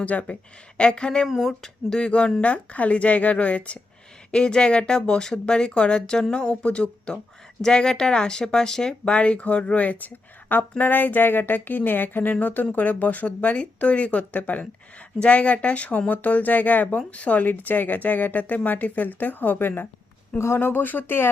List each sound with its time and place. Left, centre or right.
0.0 s speech: left
0.8 s speech: centre
1.3 s speech: centre
1.6 s speech: centre; by 21.2 s left